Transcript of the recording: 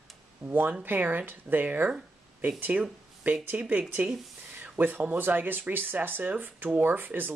One parent there, big T, big T, big T, with homozygous recessive, dwarf is